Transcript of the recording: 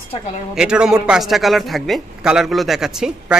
এটারও মোট 5টা কালার থাকবে, কালারগুলো দেখাচ্ছি।